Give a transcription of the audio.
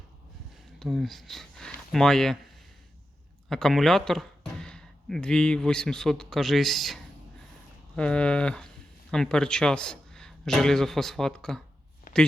Тобто має акумулятор 2800, кажись, ампер час, железофосфатка.